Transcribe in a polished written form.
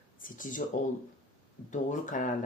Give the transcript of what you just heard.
Seçici ol, doğru kararlar.